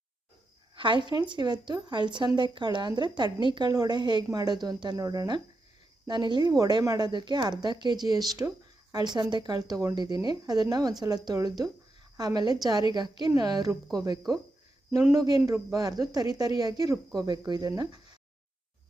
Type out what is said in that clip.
Hi friends, ಇವತ್ತು ಅಲಸಂದೆ ಕಾಳು ಅಂದರೆ ತಡ್ನಿ ಕಾಳು ವಡೆ ಹೇಗೆ ಮಾಡೋದು ಅಂತ ನೋಡೋಣ. ನಾನಿಲ್ಲಿ ವಡೆ ಮಾಡೋದಕ್ಕೆ ಅರ್ಧ kgಯಷ್ಟು ಅಲಸಂದೆ ಕಾಳು ತೊಗೊಂಡಿದ್ದೀನಿ. ಅದನ್ನು ಒಂದು ಸಲ ತೊಳೆದು ಆಮೇಲೆ ಜಾರಿಗೆ ಹಾಕಿ ರುಬ್ಕೋಬೇಕು. ನುಣ್ಣಗೇನು ರುಬ್ಬಾರ್ದು, ತರಿ ತರಿಯಾಗಿ ರುಬ್ಕೋಬೇಕು ಇದನ್ನು.